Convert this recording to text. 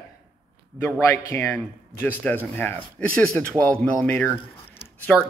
The right can just doesn't have. It's just a 12 millimeter. Start.